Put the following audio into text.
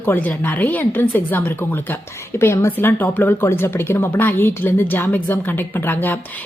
காலேஜில் நிறைய entrance exam இருக்குது உங்களுக்கு. இப்போ எம்எஸ்சிலாம் டாப் லெவல் காலேஜில் படிக்கணும் அப்படின்னா ஐஐடிலேருந்து jam exam conduct பண்ணுறாங்க.